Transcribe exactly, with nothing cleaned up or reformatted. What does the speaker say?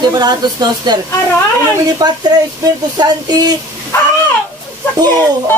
Separatus noster. Aray! In nomine Patris Spiritus Sancti. Ah! Sakit! Oh!